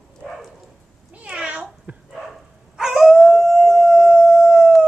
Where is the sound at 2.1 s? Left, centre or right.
Centre.